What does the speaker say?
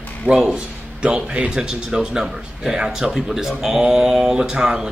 Rose, don't pay attention to those numbers. Okay, I tell people this all the time.